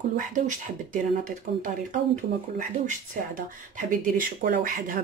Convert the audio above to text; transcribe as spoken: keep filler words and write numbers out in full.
كل وحده واش تحب دير. أنا عطيتكم طريقه وأنتم كل وحده واش تساعدها. تحبي ديري شوكولا وحدها.